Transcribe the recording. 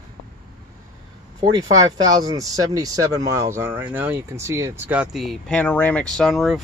45,077 miles on it right now. You can see it's got the panoramic sunroof.